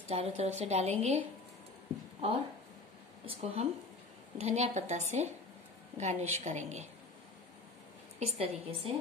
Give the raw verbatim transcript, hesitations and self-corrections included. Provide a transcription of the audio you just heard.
चारों तरफ से डालेंगे और इसको हम धनिया पत्ता से गार्निश करेंगे इस तरीके से।